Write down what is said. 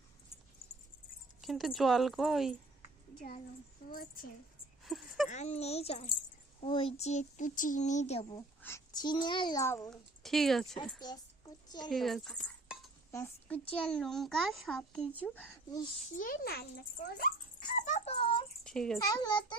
কিন্তু জল কই? জল হচ্ছে, আর নেই জল। ওই যে একটু চিনি দেবো, চিনি আর লবণ। ঠিক আছে। আর পেঁয়াজ কুচি আর ঠিক আছে। পেঁয়াজ কুচি আর লঙ্কা সব কিছু মিশিয়ে রান্না করে খাবাবো। ঠিক আছে। তাহলে তো।